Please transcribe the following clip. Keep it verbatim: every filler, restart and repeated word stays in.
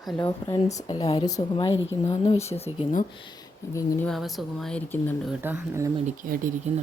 Hello friends, എല്ലാവരും സുഖമായിരിക്കുന്നു എന്ന് വിശ്വസിക്കുന്നു. കിങ്ങിണി ബാബ സുഖമായിരിക്കുന്നുണ്ട് കേട്ടോ, നല്ല മിടുക്കിയായിട്ടിരിക്കുന്നുണ്ട്.